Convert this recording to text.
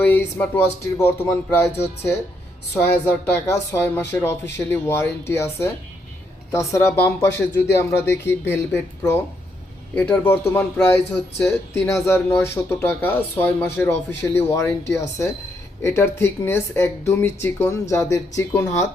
এই স্মার্ট ওয়াচটির বর্তমান প্রাইস হচ্ছে 6000 টাকা, 6 মাসের অফিসিয়ালি ওয়ারেন্টি আছে। তাছাড়া বাম পাশে যদি আমরা দেখি ভেলভেট প্রো, এটার বর্তমান প্রাইস হচ্ছে 3900 টাকা, 6 মাসের অফিসিয়ালি ওয়ারেন্টি আছে। এটার থিকনেস একদমই চিকন, যাদের চিকন হাত।